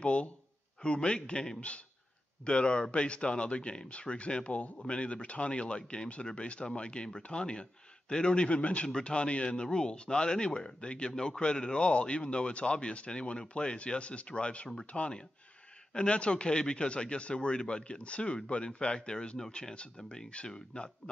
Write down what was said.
People who make games that are based on other games, for example, many of the Britannia-like games that are based on my game Britannia, they don't even mention Britannia in the rules, not anywhere. They give no credit at all, even though it's obvious to anyone who plays, yes, this derives from Britannia. And that's okay because I guess they're worried about getting sued, but in fact, there is no chance of them being sued, not